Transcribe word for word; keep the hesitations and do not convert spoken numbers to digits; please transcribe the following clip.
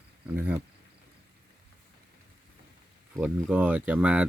นะครับ ฝนก็จะมา